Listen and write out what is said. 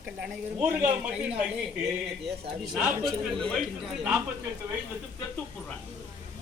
ஊறுகாய் மட்டும் நக்கிட்டு 42 வயசுல 48 வயசுல பெத்து போடுறாங்க.